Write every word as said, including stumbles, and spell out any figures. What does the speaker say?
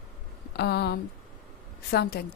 Um, something.